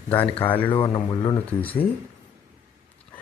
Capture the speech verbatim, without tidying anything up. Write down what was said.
దాని కాలిలో ఉన్న ముళ్ళును తీసి.